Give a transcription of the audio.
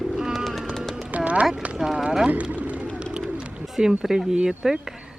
Так, зараз. Всім привітик.